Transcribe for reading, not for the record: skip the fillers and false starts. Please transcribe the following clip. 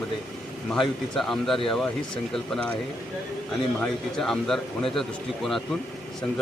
महायुतीचा आमदार यावा ही संकल्पना आहे आणि महायुतीचा आमदार होण्याच्या दृष्टिकोनातून.